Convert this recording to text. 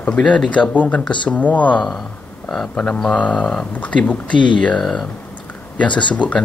Apabila digabungkan ke semua bukti-bukti yang saya sebutkan.